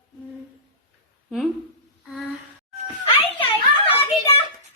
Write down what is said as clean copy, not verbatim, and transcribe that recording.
ഉം?